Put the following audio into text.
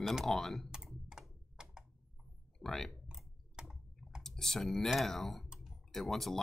Them on, right? So now it wants a